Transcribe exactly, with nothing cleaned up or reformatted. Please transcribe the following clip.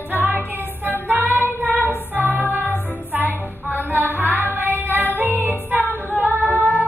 Darkest of night, not a star was in sight on the highway that leads down below.